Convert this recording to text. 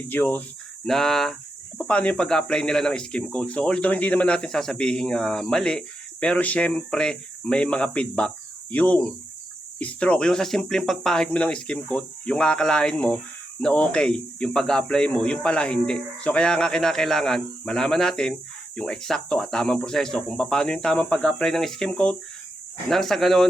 Videos na kung paano yung pag-apply nila ng skim coat. So although hindi naman natin sasabihin mali, pero syempre may mga feedback yung stroke, yung sa simpleng pagpahid mo ng skim coat, yung aakalain mo na okay, yung pag-apply mo, yung pala hindi. So kaya nga kinakailangan malaman natin yung eksakto at tamang proseso kung paano yung tamang pag-apply ng skim coat nang sa ganon.